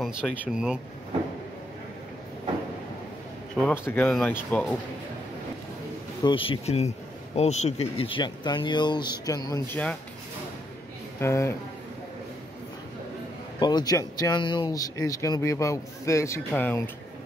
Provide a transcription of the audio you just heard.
Plantation rum. So we'll have to get a nice bottle. Of course, you can also get your Jack Daniels, Gentleman Jack. Bottle of Jack Daniels is going to be about £30.